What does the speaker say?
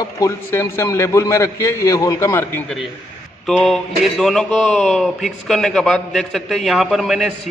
Full same same level में रखिए, ये होल का मार्किंग करिए। तो ये दोनों को फिक्स करने के बाद देख सकते हैं यहाँ पर मैंने।